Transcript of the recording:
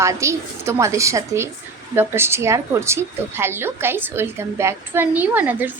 বাদেই তোমাদের সাথে ব্লগটা শেয়ার করছি। তো hello guys, welcome back to our new another.